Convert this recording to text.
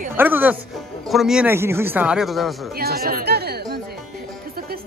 ありがとうございます。この見えない日に富士山ありがとうございます。いや、助かる、マジ。不足。